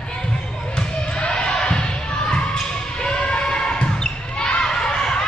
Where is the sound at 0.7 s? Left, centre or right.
Left.